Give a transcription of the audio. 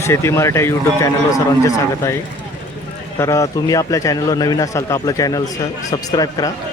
शेती मराठा यूट्यूब चॅनलवर सर्वांचे स्वागत आहे. तर तुम्ही आपल्या चॅनलवर नवीन असाल तर आपलं चॅनल सबस्क्राईब करा.